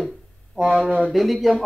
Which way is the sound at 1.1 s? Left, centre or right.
Centre.